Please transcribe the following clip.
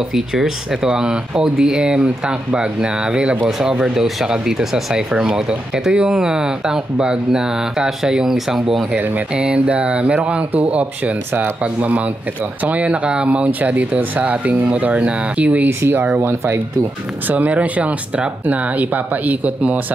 Features. Ito ang ODM tank bag na available sa Overdose tsaka dito sa Cypher Moto. Ito yung tank bag na kasya yung isang buong helmet. And meron kang two options sa pagmamount nito. So ngayon naka-mount siya dito sa ating motor na Keeway CR152. So meron siyang strap na ipapaikot mo sa